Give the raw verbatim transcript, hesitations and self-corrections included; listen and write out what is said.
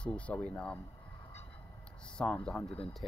Also in um, Psalms a hundred and ten.